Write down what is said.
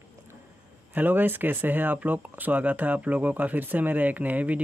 Hello guys, कैसे हैं आप लोग? स्वागत है आप लोगों का फिर से मेरे एक नए वीडियो।